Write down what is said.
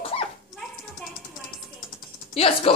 Let's go back to our stage. Yes, go.